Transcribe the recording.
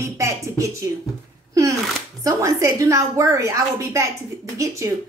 Be back to get you. Someone said, do not worry, I will be back to get you.